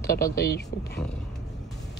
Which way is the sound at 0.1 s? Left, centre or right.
Left.